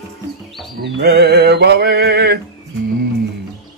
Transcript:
うめえわえ。うん。